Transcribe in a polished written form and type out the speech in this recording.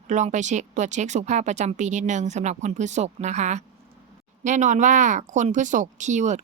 ลองไปเช็คตรวจเช็คสุขภาพประจำปีนิดนึงสำหรับคนพฤษภนะคะ แน่นอนว่าคนพฤษภ keyword